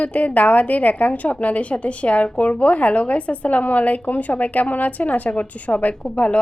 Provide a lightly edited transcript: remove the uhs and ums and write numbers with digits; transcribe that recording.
দাওয়াতের একাংশ আপনাদের সাথে শেয়ার করব। হ্যালো গাইস, আসসালামু আলাইকুম। সবাই কেমন আছেন? আশা করছি সবাই খুব ভালো।